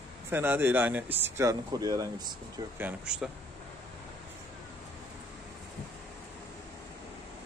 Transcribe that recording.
Fena değil, aynı istikrarını koruyor, herhangi bir sıkıntı yok yani kuşta.